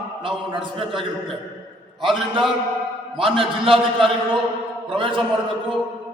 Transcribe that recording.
ನಾವು ನಡೆಸಬೇಕಾಗಿರುತ್ತೆ. ಆದ್ದರಿಂದ ಮಾನ್ಯ ಜಿಲ್ಲಾಧಿಕಾರಿಗಳು ಪ್ರವೇಶ ಮಾಡಬೇಕು.